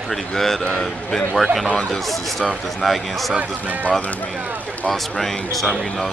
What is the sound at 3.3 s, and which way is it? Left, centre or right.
Speech, right.